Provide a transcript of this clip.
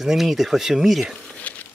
Знаменитых во всем мире.